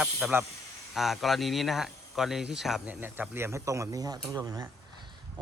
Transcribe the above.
สำหรับ กรณีนี้นะฮะกรณีที่ฉาบเนี่ยจับเหลี่ยมให้ตรงแบบนี้ฮะท่านผู้ชมเห็นไหมฮะ